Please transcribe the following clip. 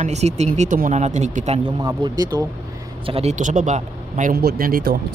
I-setting dito muna natin higpitan yung mga bolt dito, saka dito sa baba, mayroong bolt din dito.